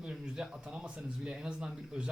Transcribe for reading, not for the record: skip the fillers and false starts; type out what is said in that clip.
Bölümümüzde atanamasanız bile en azından bir özel